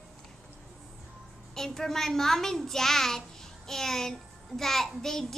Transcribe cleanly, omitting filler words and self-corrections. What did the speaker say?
And for my mom and dad, and that they